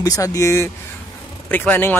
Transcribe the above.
Bisa di reclining.